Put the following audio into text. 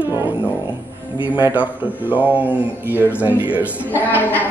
Oh no, we met after long years and years.